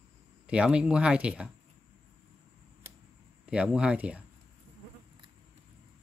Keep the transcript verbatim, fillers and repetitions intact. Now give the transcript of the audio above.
Thẻ mình mua hai thẻ. Thẻ mua hai thẻ.